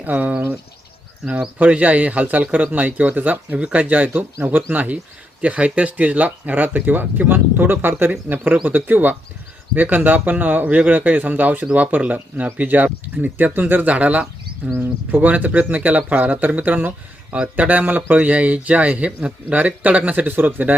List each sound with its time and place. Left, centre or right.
0.0 s a man's voice: right
1.5 s a man's voice: right
8.6 s a man's voice: right
13.9 s a man's voice: right
17.3 s speech: right
17.7 s a man's voice: right